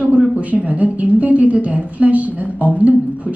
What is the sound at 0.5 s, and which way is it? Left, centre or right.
A woman's voice, right.